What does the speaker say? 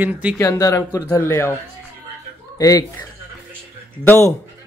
गिनती के अंदर अंकुर धन ले आओ। 1 2।